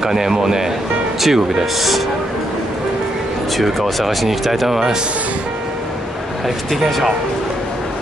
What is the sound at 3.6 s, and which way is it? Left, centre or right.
Speech, centre.